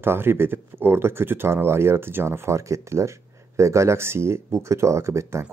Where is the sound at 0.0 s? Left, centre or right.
Right.